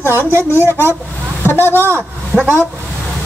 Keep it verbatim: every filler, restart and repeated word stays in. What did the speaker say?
สางเช่นนี้นะครับคณะราษฎรนะครับ